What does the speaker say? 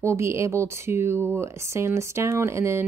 We'll be able to sand this down and then